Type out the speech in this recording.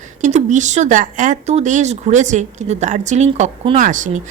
কিন্তু বিশ্বদা এত দেশ ঘুরেছে, কিন্তু দার্জিলিং কখনো আসেনি।